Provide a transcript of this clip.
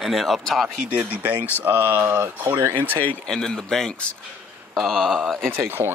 And then up top, he did the Banks cold air intake and then the Banks intake horn.